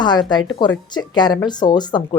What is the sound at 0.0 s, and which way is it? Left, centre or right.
Speech, centre.